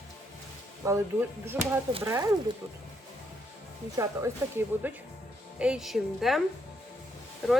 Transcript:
Але дуже багато бренду тут. Дівчата, ось такі будуть. H&M.